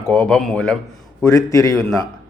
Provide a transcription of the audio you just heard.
കോപം മൂലം ഉരുത്തിരിയുന്ന.